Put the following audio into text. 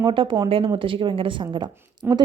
എങ്ങോട്ടാണ് പോകേണ്ടതെന്ന് മുത്തശ്ശിക്ക് ഭയങ്കര സങ്കടം. മുത്തശ്ശി.